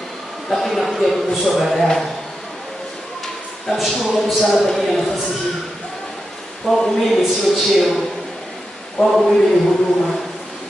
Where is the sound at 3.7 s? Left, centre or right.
Centre.